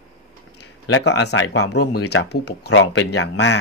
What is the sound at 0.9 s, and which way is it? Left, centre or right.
Speech, left.